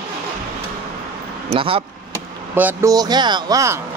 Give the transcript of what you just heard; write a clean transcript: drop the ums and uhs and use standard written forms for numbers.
นะครับ เปิดดูแค่ว่า